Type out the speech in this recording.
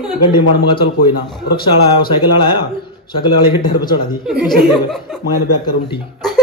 गड्डी मार मगा चल कोई ना, रिक्शा वाला आया, साइकिल वाला आया, साइकिल वाले के टायर पर चढ़ा दी, मैंने बैक कर उल्टी।